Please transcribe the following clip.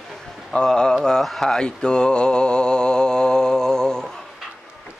Haiko.